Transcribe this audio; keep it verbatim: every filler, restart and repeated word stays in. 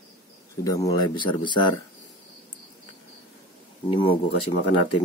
Sudah mulai besar-besar. Ini mau gue kasih makan artemia.